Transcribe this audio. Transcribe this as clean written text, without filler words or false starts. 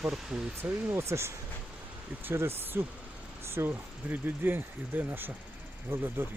Паркуються. І оце ж і через цю всю дрібідень іде наша велодоріжка.